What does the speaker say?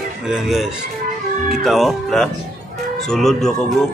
Ayan guys. Kita mo, na? Sulod do ka buok.